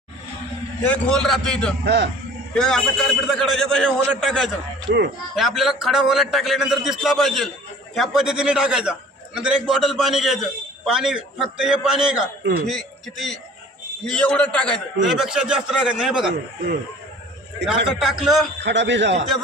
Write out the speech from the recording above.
हे एक होल राहतो इथं. हे असं कार्पेटचा खडा घ्यायचा, हे होलात टाकायचं. हे आपल्याला खडा होलात टाकल्यानंतर दिसला पाहिजे, ह्या पद्धतीने टाकायचा. नंतर एक बॉटल पाणी घ्यायचं. पाणी फक्त हे पाणी आहे का, हे किती, हे एवढं टाकायचं, त्यापेक्षा जास्त टाकायचं नाही. बघा, हे असं टाकलं खडा भिजावा. त्याचा.